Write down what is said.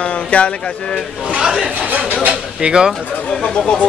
क्या हाल है काशिफ? ठीक हो?